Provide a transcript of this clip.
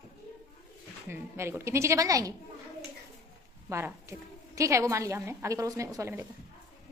Very good. कितनी चीज़ें बन जाएंगी? 12। ठीक ठीक है, वो मान लिया हमने। आगे करो, उसमें उस वाले में देखो।